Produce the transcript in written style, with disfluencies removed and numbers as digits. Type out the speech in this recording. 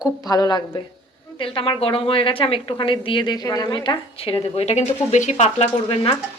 খুব ভালো লাগবে। তেলটা আমার গরম হয়ে গেছে, আমি একটুখানি দিয়ে দেখে আমি এটা ছেড়ে দেবো। এটা কিন্তু খুব বেশি পাতলা করবেন না।